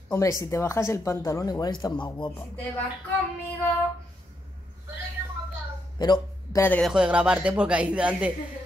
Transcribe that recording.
Hombre, si te bajas el pantalón igual estás más guapa. Si te vas conmigo. Pero espérate que dejo de grabarte porque ahí delante.